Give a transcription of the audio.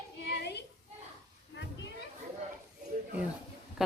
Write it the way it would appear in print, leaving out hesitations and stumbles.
ఇగో.